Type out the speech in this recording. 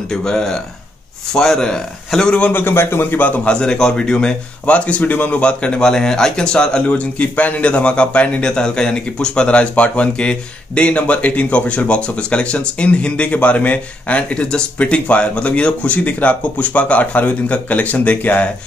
Fire. Hello everyone, welcome back to Mann Ki Baat. हम हाजिर एक और वीडियो में। अब आज की इस वीडियो में हम लोग बात करने वाले हैं आइकन स्टार अल्लू अर्जुन की पैन इंडिया धमाका, पैन इंडिया तहलका यानी कि पुष्पा the rise part 1 के डे नंबर 18 के official box office collections in Hindi के बारे में। And it is just spitting fire. मतलब ये जो खुशी दिख रहा है आपको पुष्पा का 18वें दिन का कलेक्शन देख के आया है।